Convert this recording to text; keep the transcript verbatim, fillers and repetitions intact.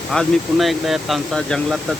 आज मी पुन्हा एकदा या तानसा जंगलातच.